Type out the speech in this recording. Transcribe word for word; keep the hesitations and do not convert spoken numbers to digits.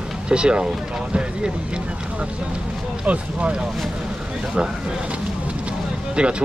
这是哦。二十块哦。来，你共。